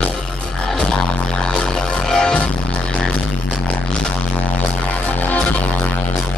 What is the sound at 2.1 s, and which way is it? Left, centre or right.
Music, centre.